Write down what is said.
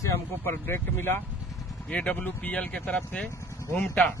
से हमको प्रोडक्ट मिला AWPL के तरफ से भूमटा।